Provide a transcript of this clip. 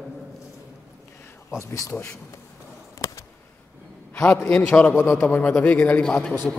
Az biztos. Hát én is arra gondoltam, hogy majd a végén elimádkozunk.